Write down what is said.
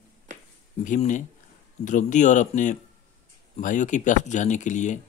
भीम ने द्रौपदी और अपने भाइयों की प्यास बुझाने के लिए।